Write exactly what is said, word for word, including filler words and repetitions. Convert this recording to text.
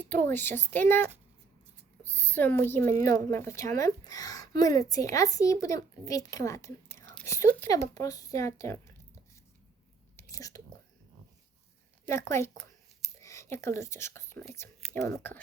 Друга частина з моїми новими речами. Ми на цей раз її будемо відкривати. Ось тут треба просто зняти цю штуку. Наклейку. Яка дуже тяжко знімається. Я вам кажу.